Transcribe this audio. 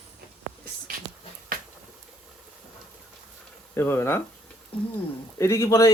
এভাবে না? এটা কি পরে?